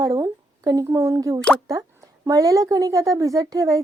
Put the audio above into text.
वाढवून कणिक मळून घेऊ शकता. मळलेलं कणिक आता भिजत ठेवायचं.